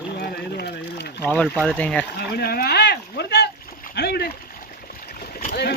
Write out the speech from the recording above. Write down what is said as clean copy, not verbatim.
வாவல் பார்த்துட்டேங்க.